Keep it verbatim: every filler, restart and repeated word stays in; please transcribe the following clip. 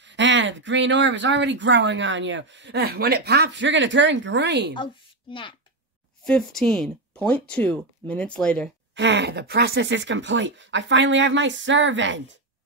Ah, the green orb is already growing on you. Uh, when it pops, you're gonna turn green. Oh, snap. fifteen point two minutes later. Ah, the process is complete. I finally have my servant.